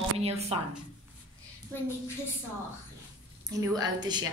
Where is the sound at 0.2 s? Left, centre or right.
Centre.